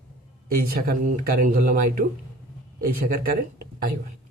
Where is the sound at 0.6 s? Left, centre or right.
Right.